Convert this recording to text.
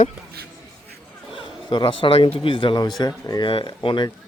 তো রাস্তাটা কিন্তু পিচ ঢালা হয়েছে, অনেক।